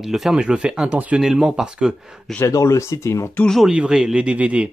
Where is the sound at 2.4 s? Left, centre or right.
Left.